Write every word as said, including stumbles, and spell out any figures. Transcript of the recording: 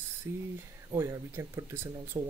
See, oh yeah, we can put this in also.